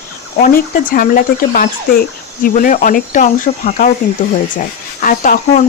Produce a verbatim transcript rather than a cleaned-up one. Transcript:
অনেকটা ঝামেলা থেকে বাঁচতে জীবনের অনেকটা অংশ ফাঁকাও কিন্তু হয়ে যায়, আর তখন।